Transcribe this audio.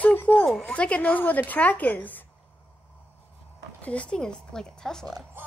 So cool. It's like it knows where the track is. Dude, this thing is like a Tesla.